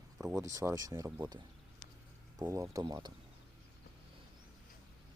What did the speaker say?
Проводить сварочні роботи полуавтоматом.